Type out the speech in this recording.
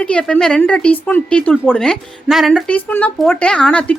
எப்பயுமே 2.5 teaspoon tea தூள் போடுவேன். நான் 2.5 டீஸ்பூன் தான் போட்டேன். ஆனால்